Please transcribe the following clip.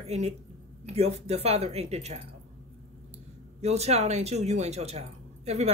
The father ain't the child. Your child ain't you, you ain't your child. Everybody.